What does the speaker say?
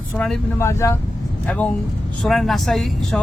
সুনান ইবনে মাজাহ এবং সুনান নাসাই সহ।